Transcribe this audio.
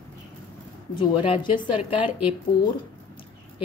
જુઓ, રાજ્ય સરકાર એ પૂર.